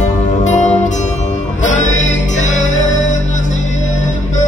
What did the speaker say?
I ain't got nothing.